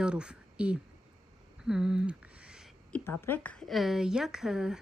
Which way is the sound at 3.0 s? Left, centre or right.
Centre.